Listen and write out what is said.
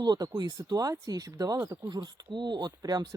Було такої ситуації, щоб давала таку жорстку, от прям.